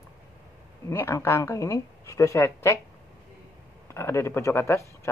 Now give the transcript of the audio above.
Ini angka-angka ini sudah saya cek, ada di pojok atas.